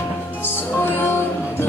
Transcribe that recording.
Soyundu.